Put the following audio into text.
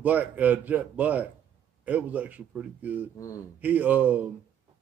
Jet Black. It was actually pretty good. He.